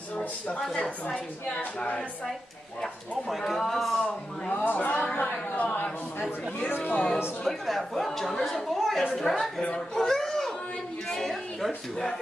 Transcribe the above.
On that side, yeah, on the side. Yeah. Oh my goodness. Oh my gosh. That's beautiful. Look at that book, John. There's a boy and a dragon. You see it?